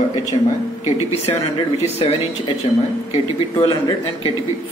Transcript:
HMI, KTP 700 which is 7-inch HMI, KTP 1200 and KTP